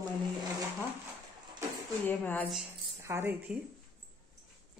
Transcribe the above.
मैंने देखा तो ये मैं आज खा रही थी।